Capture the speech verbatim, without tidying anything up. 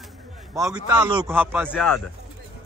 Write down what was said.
O bagulho tá louco, rapaziada.